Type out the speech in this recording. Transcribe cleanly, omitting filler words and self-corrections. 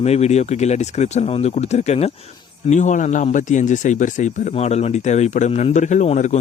வீடியோக்கு கீழே டிஸ்கிரிப்ஷனில் வந்து கொடுத்துருக்கேங்க. நியூ ஹாலாண்டில் 5500 மாடல் வண்டி தேவைப்படும் நண்பர்கள் ஓனருக்கு.